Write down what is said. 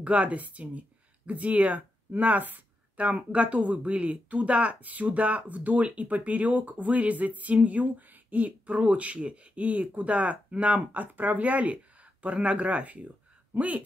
гадостями, где нас там готовы были туда-сюда, вдоль и поперек вырезать семью и прочее, и куда нам отправляли порнографию. Мы